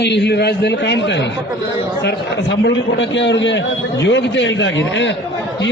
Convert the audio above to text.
ಇಲ್ಲಿ ರಾಜ್ಯದಲ್ಲಿ ಕಾಣ್ತಾ ಇಲ್ಲ. ಸರ್ಕಾರ ಸಂಬಳ ಕೊಡೋಕ್ಕೆ ಅವ್ರಿಗೆ ಯೋಗ್ಯತೆ ಇಲ್ದಾಗಿದೆ. ಈ.